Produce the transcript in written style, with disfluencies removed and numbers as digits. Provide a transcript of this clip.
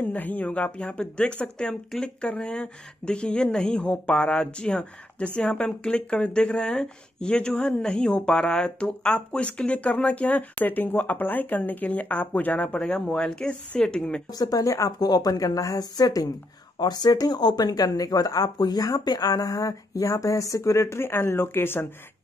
नहीं होगा। आप यहाँ पे देख सकते हैं, हम क्लिक कर रहे हैं, देखिए ये नहीं हो पा रहा। जी हाँ, जैसे यहाँ पे हम क्लिक कर देख रहे हैं, ये जो है नहीं हो पा रहा है। तो आपको इसके लिए करना क्या है, सेटिंग को अप्लाई करने के लिए आपको जाना पड़ेगा मोबाइल के सेटिंग में। सबसे पहले आपको ओपन करना है सेटिंग, और सेटिंग ओपन करने के बाद आपको यहाँ पे आना है। यहाँ पे है security and location.